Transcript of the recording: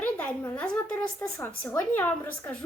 Добрий день, мене звати Ростислав. Сьогодні я вам розкажу.